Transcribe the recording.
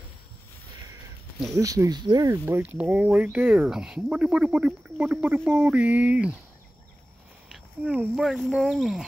Now this needs, there's Black Ball right there. Buddy, buddy, buddy, buddy, buddy, buddy, buddy. Little Black Ball.